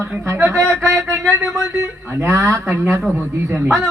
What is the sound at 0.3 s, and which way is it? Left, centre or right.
Speech, right.